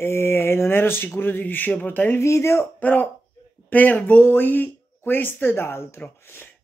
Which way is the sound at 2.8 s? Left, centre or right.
Left.